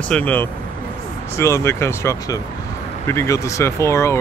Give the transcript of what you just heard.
Yes or no? Still under construction. We didn't go to Sephora or